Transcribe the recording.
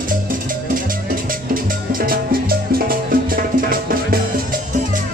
(no speech)